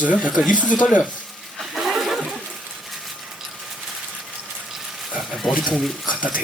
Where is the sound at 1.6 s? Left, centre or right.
Centre.